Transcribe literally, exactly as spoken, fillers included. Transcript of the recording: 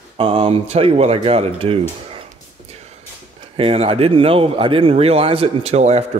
Um, tell you what I gotta do. And I didn't know, I didn't realize it until after.